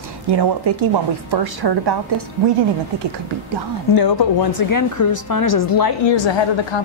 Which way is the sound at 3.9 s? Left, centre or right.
Left.